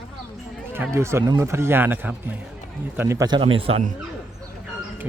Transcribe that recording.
ครับอยู่สวนนงนุชพัทยานะครับนี่ตอนนี้ปลาช่อนอเมซอน